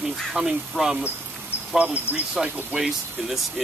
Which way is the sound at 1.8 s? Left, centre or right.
Right.